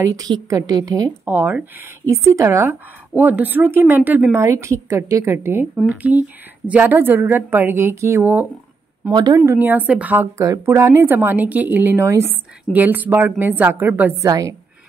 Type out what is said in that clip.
ठीक करते थे और इसी तरह वो दूसरों की मेंटल बीमारी ठीक करते करते उनकी ज़्यादा ज़रूरत पड़ गई कि वो मॉडर्न दुनिया से भागकर पुराने ज़माने के इलिनॉइस गेल्सबर्ग में जाकर बस जाए।